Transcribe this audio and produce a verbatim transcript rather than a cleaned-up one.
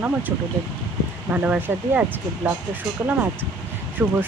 ও ছোটোদের ভালোবাসা দিয়ে আজকে ব্লগটা শুরু করলাম। আজ শুভ।